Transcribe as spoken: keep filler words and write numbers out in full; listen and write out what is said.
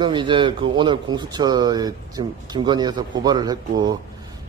지금 이제 그 오늘 공수처에 지금 김건희에서 고발을 했고.